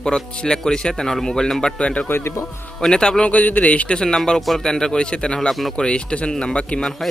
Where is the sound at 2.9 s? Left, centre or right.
Left.